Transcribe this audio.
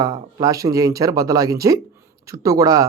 Plastering చేయించారు బద్దలాగించి. చుట్టూ కూడా.